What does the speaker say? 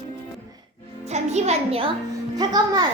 잠시만요. 잠깐만.